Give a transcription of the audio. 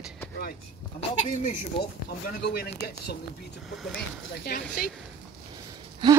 Right, I'm not being miserable. I'm going to go in and get something for you to put them in. They finish.